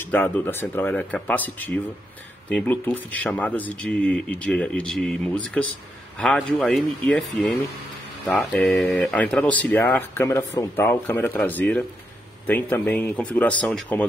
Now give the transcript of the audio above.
Da central ela é capacitiva, tem Bluetooth de chamadas e de músicas, rádio AM e FM, tá? A entrada auxiliar, câmera frontal, câmera traseira, tem também configuração de comando.